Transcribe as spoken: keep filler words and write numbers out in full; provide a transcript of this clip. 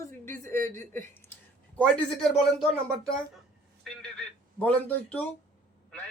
কয় ডিজিটের বলেন তো নাম্বারটা? তিন ডিজিট। বলেন তো একটু।